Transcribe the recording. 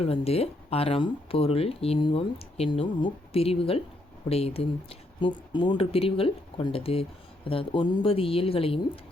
வந்து அறம், பொருள், இன்பம் என்னும் முப்பிரிவுகள் உடையது. மூன்று பிரிவுகள் கொண்டது. அதாவது 9 இயல்களையும்.